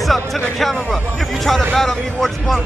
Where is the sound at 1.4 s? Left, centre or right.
Centre.